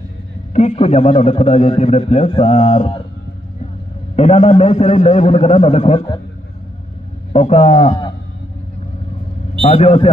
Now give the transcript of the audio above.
किक को ᱧᱟᱢᱟ ᱱᱚᱰᱮ ᱠᱷᱚᱱ ᱟᱡ ᱴᱤᱢ ᱨᱮ ᱯᱞᱮᱭᱟᱨᱥ ᱟᱨ ᱮᱱᱟᱱᱟ ᱢᱮᱪ ᱨᱮ ᱞᱟᱹᱭ ᱵᱚᱱ ᱠᱟᱱᱟ ᱱᱚᱰᱮ ᱠᱷᱚᱱ ᱚᱠᱟ आदिवासी।